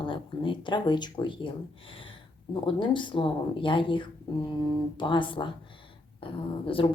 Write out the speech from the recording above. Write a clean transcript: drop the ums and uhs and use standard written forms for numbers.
Вони травичку їли. Ну, одним словом, я їх пасла, зробила.